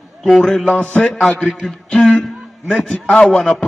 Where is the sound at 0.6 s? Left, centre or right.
Centre.